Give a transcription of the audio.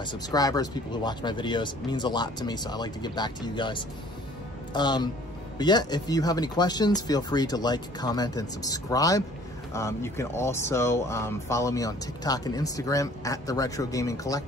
Subscribers, people who watch my videos. It means a lot to me, so I like to give back to you guys. But yeah, if you have any questions, feel free to like, comment, and subscribe. You can also follow me on TikTok and Instagram @theretrogamingcollector.